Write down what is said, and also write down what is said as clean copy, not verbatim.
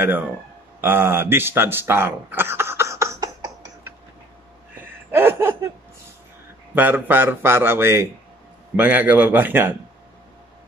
Distant star. Far, far, far away, mga kababayan.